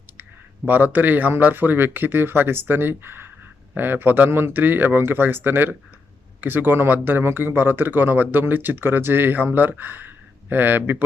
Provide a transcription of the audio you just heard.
ভারতের এই হামলার পরিপ্রেক্ষিতে পাকিস্তানি প্রধানমন্ত্রী এবং পাকিস্তানের কিছু গণমাধ্যম এবং ভারতের গণমাধ্যম নিশ্চিত করে যে এই হামলার।